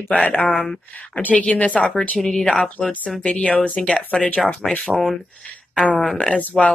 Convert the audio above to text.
But I'm taking this opportunity to upload some videos and get footage off my phone, as well.